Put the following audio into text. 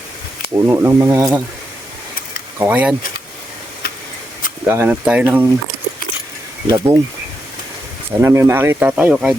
Puno ng mga kawayan. Gahanap tayo ng labong. Sana may makita tayo kahit.